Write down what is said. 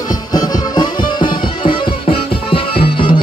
(no speech)